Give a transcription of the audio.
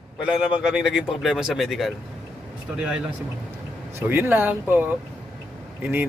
Wala naman kaming naging problema sa medical. Istoryahe lang si ma'am. So yun lang po. Ini.